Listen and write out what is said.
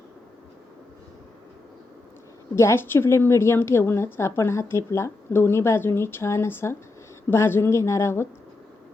गॅसची flame medium ठेवूनच आपण हा थेपला दोन्ही बाजूनी छान असा भाजून घेणार आहोत.